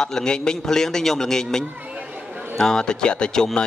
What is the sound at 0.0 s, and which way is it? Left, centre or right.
A man's voice, centre.